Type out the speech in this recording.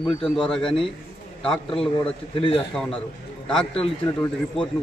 Bulletin ద్వారా కానీ డాక్టర్లు కూడా తెలియజేస్తూ ఉన్నారు. డాక్టర్లు ఇచ్చినటువంటి రిపోర్ట్ను.